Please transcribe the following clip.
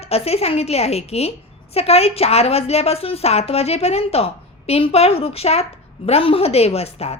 असे सांगितले आहे की सकाळी 4 वाजल्यापासून 7 वाजेपर्यंत पिंपळ वृक्षात ब्रह्मदेव असतात.